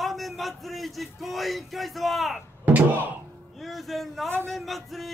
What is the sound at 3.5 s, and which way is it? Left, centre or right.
A man's voice, centre.